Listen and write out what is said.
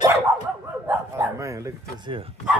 Oh man, look at this here.